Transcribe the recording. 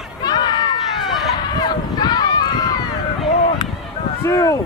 Seal.